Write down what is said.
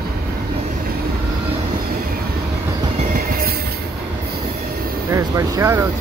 There's my shadow.